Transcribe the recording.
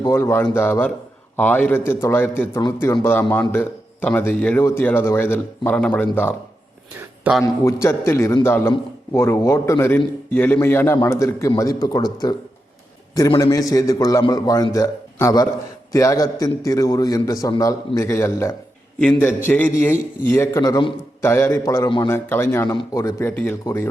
போல் வாழ்ந்த அவர் 1999ஆம் ஆண்டு தனது 77வது வயதில் மரணமடைந்தார். தான் உச்சத்தில் இருந்தாலும் ஒரு ஓட்டுநரின் எளிமையான மனதிற்கு மதிப்பு கொடுத்து திருமணமே செய்து கொள்ளாமல் வாழ்ந்த அவர் தியாகத்தின் திருவுரு என்று சொன்னால் மிகையல்ல. இந்த செய்தியை இயக்குனரும் தயாரிப்பாளருமான கலைஞானம் ஒரு பேட்டியில் கூறியுள்ளார்.